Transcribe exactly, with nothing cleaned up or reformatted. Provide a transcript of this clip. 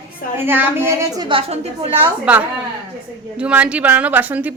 এই যে আমি এনেছি বাসন্তী পোলাও। বাহ, ঝুমা আন্টি বানানো বাসন্তী।